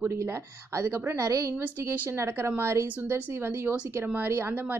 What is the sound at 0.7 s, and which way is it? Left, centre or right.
Speech, right.